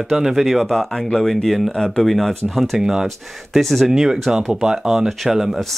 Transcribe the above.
I've done a video about Anglo-Indian Bowie knives and hunting knives. This is a new example by Arnachalam of